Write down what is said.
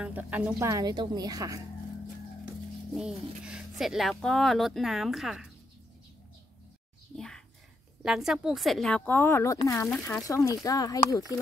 อนุบาลไว้ตรงนี้ค่ะ นี่เสร็จแล้วก็รดน้ำค่ะ นี่ค่ะ หลังจากปลูกเสร็จแล้วก็รดน้ำนะคะ ช่วงนี้ก็ให้อยู่ที่